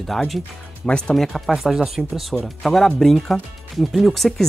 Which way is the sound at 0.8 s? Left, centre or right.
Centre.